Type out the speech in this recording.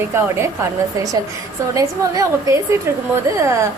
Conversation. So நிஜமாவே அவங்க பேசிகிட்டு இருக்கும்போது.